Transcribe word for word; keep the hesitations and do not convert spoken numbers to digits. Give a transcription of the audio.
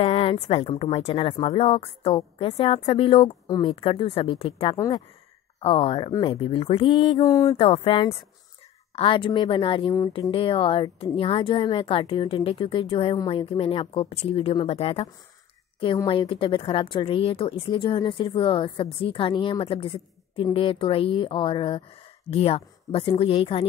Friends, welcome to my channel Asma vlogs. तो कैसे आप सभी लोग, उम्मीद करती हूँ सभी ठीक ठाक होंगे और मैं भी बिल्कुल ठीक हूँ। तो फ्रेंड्स, आज मैं बना रही हूँ टिंडे और यहाँ जो है मैं काट रही हूँ टिंडे, क्योंकि जो है हुमायूं की मैंने आपको पिछली वीडियो में बताया था कि हुमायूं की तबीयत ख़राब चल रही है, तो इसलिए जो है ना सिर्फ सब्ज़ी खानी है, मतलब जैसे टिंडे, तुरई और घिया, बस इनको यही खानी।